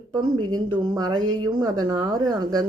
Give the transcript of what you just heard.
விருப்பம் மிகுந்தும் மறையையும் அதன் ஆறு அங்கங்.